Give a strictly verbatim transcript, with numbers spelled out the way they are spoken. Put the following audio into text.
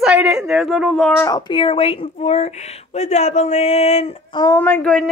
Excited. And there's little Laura up here waiting for her with Evelyn. Oh my goodness.